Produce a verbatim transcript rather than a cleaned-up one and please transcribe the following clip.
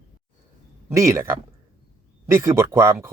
นี่แหละครับ นี่คือบทความ